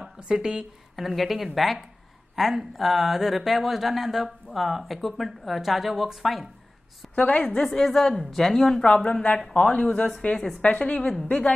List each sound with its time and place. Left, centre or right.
0.3 s speech: right
0.9 s speech: centre
7.2 s a woman's voice: left
7.4 s a woman's voice: centre
8.8 s a woman's voice: left